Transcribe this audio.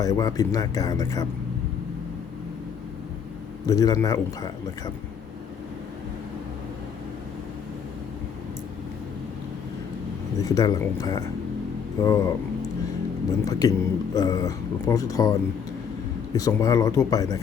ว่าพิมพ์หน้ากลางนะครับ โดยที่ด้านหน้าองค์พระนะครับ นี่คือด้านหลังองค์พระ ก็ เหมือนพระกิ่ง หลวงพ่อสุธร ปี2500ทั่วไปนะ